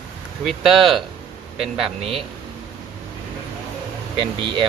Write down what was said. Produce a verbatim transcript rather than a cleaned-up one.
Tweeter เป็นแบบนี้ เป็น บี เอ็ม.